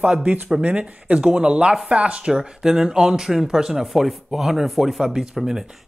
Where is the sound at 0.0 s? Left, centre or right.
Right.